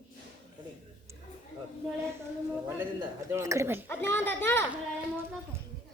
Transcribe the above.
ಒಂದರಿಂದ 17. 17 17. 34.